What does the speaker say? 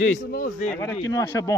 Diz. Agora aqui não acha bom.